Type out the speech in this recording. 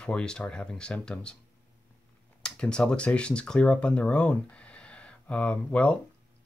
Before you start having symptoms. Can subluxations clear up on their own? Well,